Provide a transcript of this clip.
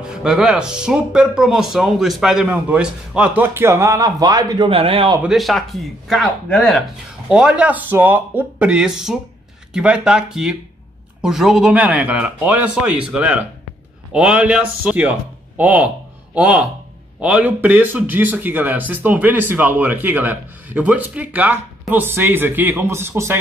Mas, galera, super promoção do Spider-Man 2. Ó, tô aqui, ó, na vibe de Homem-Aranha, ó, vou deixar aqui. Galera, olha só o preço que vai estar aqui o jogo do Homem-Aranha, galera. Olha só isso, galera. Olha só aqui, ó. Ó, ó. Olha o preço disso aqui, galera. Vocês estão vendo esse valor aqui, galera? Eu vou te explicar pra vocês aqui como vocês conseguem.